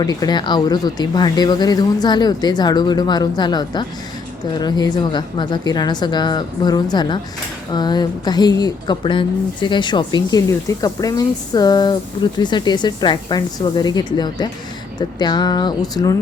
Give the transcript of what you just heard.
इकडे आवरत होती. भांडे वगैरे धुवून झाले होते, झाडू बिडू मारून झाला होता. तर हे जे बघा, माझा किराणा सगळा भरून झाला. काही कपड्यांचे काही शॉपिंग केली होती. कपडे मीन्स पृथ्वीसाठी असे ट्रॅक पॅन्ट्स वगैरे घेतल्या होत्या, तर त्या उचलून.